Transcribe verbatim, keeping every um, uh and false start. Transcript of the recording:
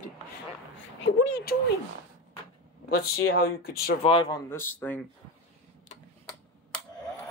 Hey, what are you doing? Let's see how you could survive on this thing.